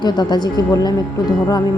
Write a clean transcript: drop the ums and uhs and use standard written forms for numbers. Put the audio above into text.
তো দাদাজিকে বললাম একটু ধরো, আমি।